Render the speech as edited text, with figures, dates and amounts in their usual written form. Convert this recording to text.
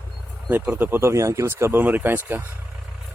Najprawdopodobniej angielska albo amerykańska.